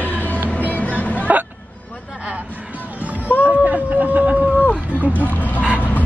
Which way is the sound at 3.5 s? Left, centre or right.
Right.